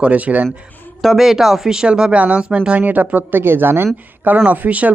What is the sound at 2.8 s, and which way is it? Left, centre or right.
Speech, right.